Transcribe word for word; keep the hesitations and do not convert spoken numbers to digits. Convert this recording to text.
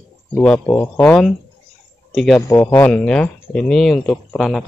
Dua pohon, tiga pohon ya. Ini untuk peranakan.